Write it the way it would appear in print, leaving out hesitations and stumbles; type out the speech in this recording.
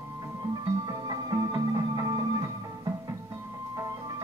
(no speech)